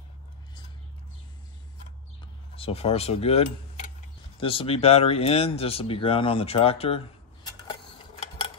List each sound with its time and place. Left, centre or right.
2.5 s speech: centre